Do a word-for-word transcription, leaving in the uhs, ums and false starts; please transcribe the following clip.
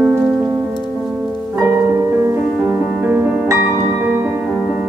(no speech)